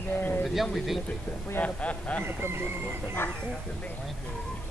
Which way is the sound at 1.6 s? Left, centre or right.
Left.